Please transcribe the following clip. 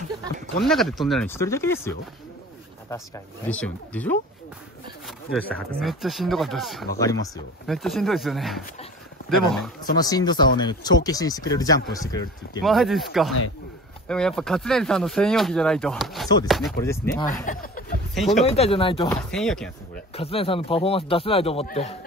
この中で飛んでないの一人だけですよ。確かにね。でしょでしょ。どうでした、畑さん。めっちゃしんどかったです。わかりますよ。めっちゃしんどいですよね。でもそのしんどさをね、帳消しにしてくれるジャンプをしてくれるって言ってる。マジっすか。ね。でもやっぱ勝成さんの専用機じゃないと。そうですね、これですね。はい。この板じゃないと専用機なんですね、これ。勝成さんのパフォーマンス出せないと思って。